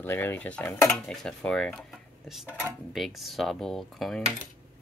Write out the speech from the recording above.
Literally just empty, except for this big Sobble coin.